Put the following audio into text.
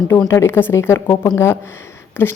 అంటూ ఉంటాడు. ఇక శ్రీకర్ కోపంగా కృష్ణ.